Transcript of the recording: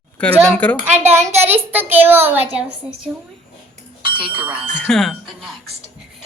કરો, ડન કરો. આ ડન કરીશ તો કેવો અવાજ આવશે, જો. Take a rest. The next.